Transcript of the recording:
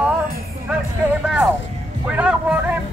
Let's get him out. We don't want him.